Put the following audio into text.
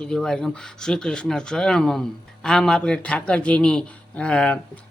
દેવાય નમઃ, શ્રી કૃષ્ણ ચરણમમ. આમ આપણે ઠાકરજીની.